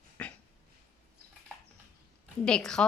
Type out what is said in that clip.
เด็กเขา